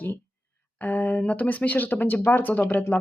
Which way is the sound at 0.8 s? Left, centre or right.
Left.